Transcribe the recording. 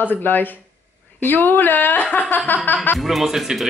Gleich. Jule! Jule muss jetzt hier